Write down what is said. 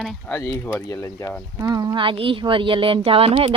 આજે ઈશ્વરીય લઈને જવાનું. હા, આજ ઈશ્વરીય લઈને જવાનું હે.